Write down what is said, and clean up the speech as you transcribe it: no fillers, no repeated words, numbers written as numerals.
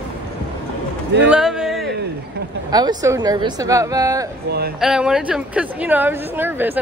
We love it. I was so nervous about that. Why? And I wanted to, because I was just nervous.